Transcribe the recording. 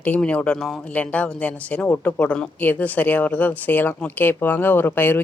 பண்ணி விடணும், இல்லைண்டா வந்து என்ன செய்யணும், ஒட்டு போடணும். எது சரியாக வருதோ அதை செய்யலாம். ஓகே, இப்போ வாங்க ஒரு பயிர்.